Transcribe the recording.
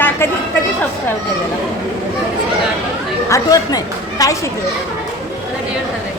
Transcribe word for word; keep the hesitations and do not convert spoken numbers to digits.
कधी कधी सबस्क्राईब केलेला? आठवत नाही. काय शिकले?